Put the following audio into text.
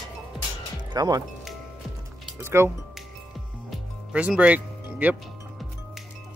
Come on. Let's go. Prison break. Yep.